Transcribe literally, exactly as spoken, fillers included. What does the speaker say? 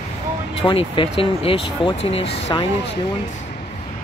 twenty fifteen-ish, fourteen-ish signage, new ones.